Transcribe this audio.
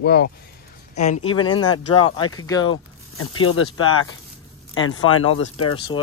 Well. And even in that drought, I could go and peel this back and find all this bare soil.